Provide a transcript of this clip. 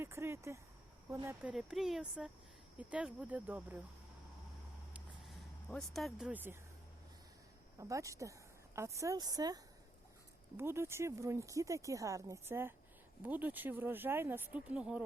Прикрити, вона перепріє все і теж буде добре. Ось так, друзі. А бачите, а це все, будучи бруньки такі гарні, це будучи врожай наступного року.